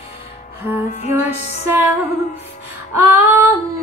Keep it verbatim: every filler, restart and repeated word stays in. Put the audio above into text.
Have yourself a